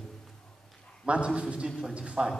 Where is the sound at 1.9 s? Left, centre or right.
Centre.